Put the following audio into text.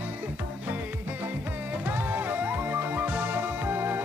Hey, hey, hey, hey.